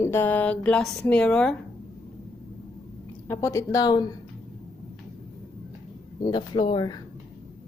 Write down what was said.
The glass mirror. I put it down in the floor.